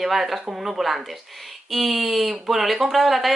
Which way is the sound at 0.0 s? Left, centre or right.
Centre.